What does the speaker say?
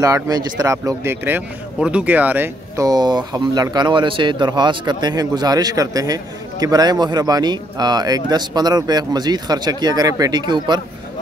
लाट में जिस तरह आप लोग देख रहे हैं उर्दू के आ रहे हैं, तो हम लड़काना वालों से दरख्वास्त करते हैं, गुजारिश करते हैं कि बराए मेहरबानी एक 10-15 रुपये मज़ीद ख़र्चा किया करें पेटी के ऊपर।